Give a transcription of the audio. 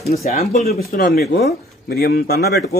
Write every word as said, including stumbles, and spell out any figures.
నేను శాంపుల్ చూపిస్తున్నాను మీకు, మీరు ఎంత అన్నా పెట్టుకో.